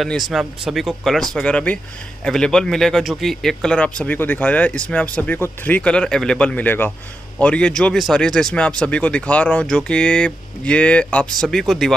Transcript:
इसमें आप सभी को कलर्स वगैरह भी अवेलेबल मिलेगा, जो कि एक कलर आप सभी को दिखाया है, इसमें आप सभी को 3 कलर अवेलेबल मिलेगा। और ये जो भी साड़ीज़ इसमें आप सभी को दिखा रहा हूँ, जो कि ये आप सभी को दिवाली।